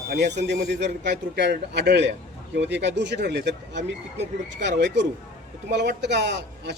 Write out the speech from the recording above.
आणि या संधीमध्ये जर काय त्रुट्या आढळल्या किंवा ते काय दोषी ठरले तर आम्ही तिथनं पुढची कारवाई करू. तर तुम्हाला वाटतं का?